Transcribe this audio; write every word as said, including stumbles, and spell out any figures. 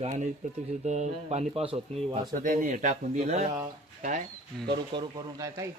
घाण आहे, प्रत्येक इथं पाणी पास होत नाही, वास फक्त त्यांनी टाकून दिलं काय करू करू करून काय काही.